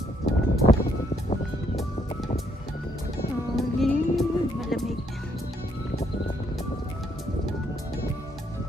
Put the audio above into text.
Malamig.